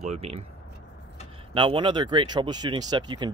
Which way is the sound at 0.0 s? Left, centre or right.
Right.